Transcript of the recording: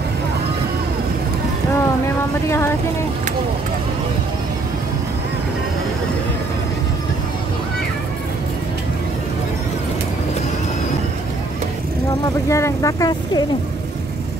Oh, memang meriah lah sini. Mama berjalan ke belakang sikit ni.